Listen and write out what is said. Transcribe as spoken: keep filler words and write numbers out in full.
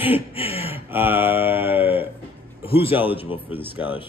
Uh, who's eligible for the scholarship?